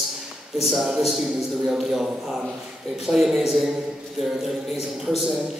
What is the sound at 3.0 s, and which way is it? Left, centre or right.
Speech, centre.